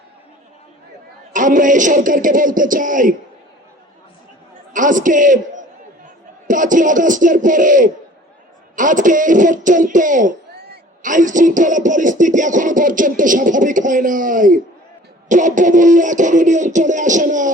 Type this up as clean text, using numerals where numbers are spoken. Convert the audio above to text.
আমরা এই সরকারকে বলতে চাই, আজকে 5ই অগস্টের পরে আজকে এই পর্যন্ত আইন শৃঙ্খলা পরিস্থিতি এখনো পর্যন্ত স্বাভাবিক হয় নাই, দ্রব্যমূল্য এখনো নিয়ন্ত্রণে আসে।